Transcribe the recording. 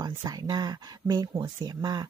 ส่ายหน้า เมฆหัวเสียมาก